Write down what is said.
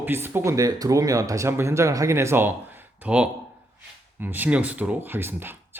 비스포크 들어오면 다시 한번 현장을 확인해서 더 신경 쓰도록 하겠습니다.